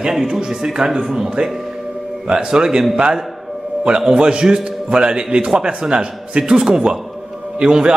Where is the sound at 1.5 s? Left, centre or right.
Centre.